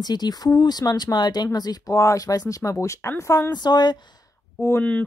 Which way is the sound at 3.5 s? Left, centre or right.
Left.